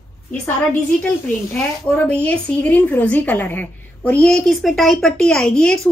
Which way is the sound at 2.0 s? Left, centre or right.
Centre.